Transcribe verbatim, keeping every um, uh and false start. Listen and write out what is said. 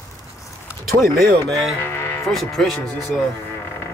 twenty mil, man. First impressions, it's uh.